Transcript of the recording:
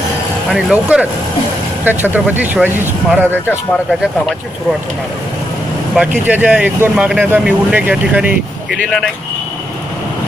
आणि लवकरच त्या छत्रपती शिवाजी महाराजांच्या स्मारकाच्या कामाची सुरुवात होणार आहे. बाकीच्या ज्या एक दोन मागण्याचा मी उल्लेख या ठिकाणी केलेला नाही.